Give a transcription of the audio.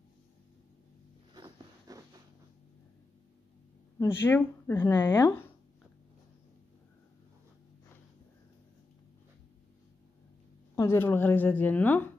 نجيو لهنايا ونديرو الغريزة ديالنا.